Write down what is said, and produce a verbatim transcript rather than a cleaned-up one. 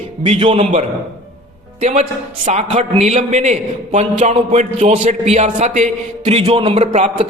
બીજો નંબર તેમજ સાખટ નીલમબેને પંચાણું પોઈન્ટ ચોસઠ પીઆર સાથે ત્રીજો નંબર પ્રાપ્ત.